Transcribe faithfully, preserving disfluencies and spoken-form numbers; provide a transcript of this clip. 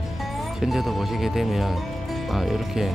현재도 보시게 되면 아, 이렇게.